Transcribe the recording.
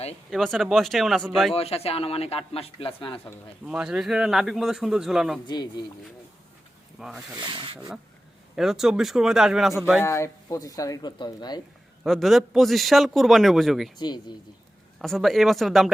এই বাচ্চাটা বয়সটা কেমন আসাদ ভাই? বয়স আছে আনুমানিক 8 মাস প্লাস মাইনাস হবে ভাই। মাশাআল্লাহ, বিশেষ করে নাবিক মতো সুন্দর ঝোলানো। জি জি জি ভাই। মাশাআল্লাহ মাশাআল্লাহ। এটা তো 24 কোরবানিতে আসবেন আসাদ ভাই। 25 তারিখ করতে হবে ভাই। অর্থাৎ 2025 সাল কোরবানি উপযোগী। জি জি জি। আসাদ ভাই, এই বাচ্চাটার দামটা?